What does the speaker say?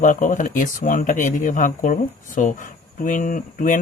বার করবো? তাহলে এস ওয়ানটাকে এদিকে ভাগ করবো। So 2n।